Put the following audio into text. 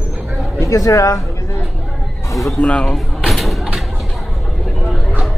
Thank you, sir, ah. Ikot muna ako.